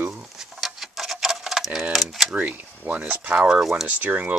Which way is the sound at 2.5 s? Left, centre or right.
Right.